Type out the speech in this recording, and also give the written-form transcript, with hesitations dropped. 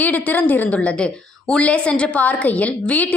வீடு திறந்திருந்துள்ளது. உள்ளே சென்று பார்க்கையில் வீட்டில்.